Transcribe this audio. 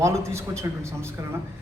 వాళ్ళు తీసుకొచ్చినటువంటి సంస్కరణ.